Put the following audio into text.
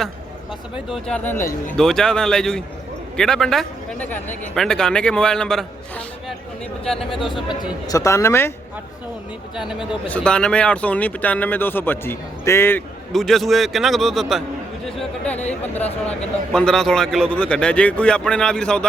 ਬਸ ਬਈ 2-4 ਦਿਨ ਲੈ ਜੂਗੀ। 2-4 ਦਿਨ ਲੈ ਜੂਗੀ। ਕਿਹੜਾ ਪਿੰਡ ਹੈ? ਪਿੰਡ ਕਾਨੇ ਕੇ। ਪਿੰਡ ਕਾਨੇ ਕੇ। Mobile number? 9781995225। 97 819 95225। 9781995225। ਤੇ ਦੂਜੇ ਸੂਏ ਕਿੰਨਾ ਕੁ ਦੁੱਧ ਦਿੱਤਾ? ਦੂਜੇ ਸੂਏ ਕੱਢਿਆ ਨੇ ਜੀ 15-16 ਕਿਲੋ। 15-16 ਕਿਲੋ ਦੁੱਧ ਕੱਢਿਆ। ਜੇ ਕੋਈ ਆਪਣੇ ਨਾਲ ਵੀਰ ਸੌਦਾ।